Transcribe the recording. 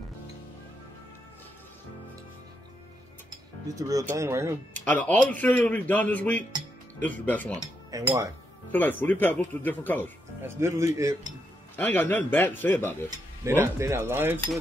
This is the real thing right here. Out of all the cereals we've done this week, this is the best one. And why? It's like Fruity Pebbles with different colors. That's literally it. I ain't got nothing bad to say about this. They're not lying to us.